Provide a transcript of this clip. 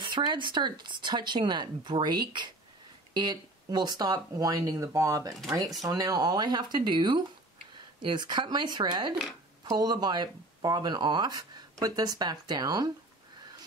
Thread starts touching that break, it will stop winding the bobbin, right? So now all I have to do is cut my thread, pull the bobbin off, put this back down.